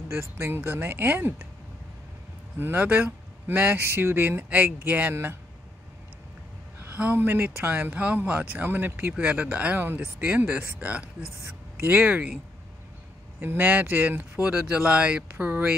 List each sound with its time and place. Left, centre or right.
0.2 s speech: right
2.6 s speech: right
5.1 s speech: right
7.0 s speech: right
13.4 s speech: right